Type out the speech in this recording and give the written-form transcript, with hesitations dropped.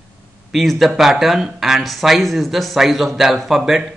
P is the pattern and size is the size of the alphabet.